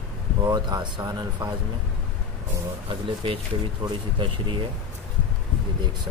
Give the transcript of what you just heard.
बहुत आसान अल्फाज में। और अगले पेज पे भी थोड़ी सी तशरीह है, ये देख सकते।